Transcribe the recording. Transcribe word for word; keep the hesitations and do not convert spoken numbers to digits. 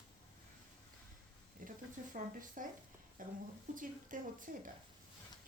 এটা তো হচ্ছে ফ্রন্টের সাইড এবং কুচিতে হচ্ছে এটা।